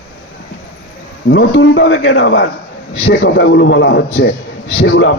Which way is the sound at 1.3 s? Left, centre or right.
Left.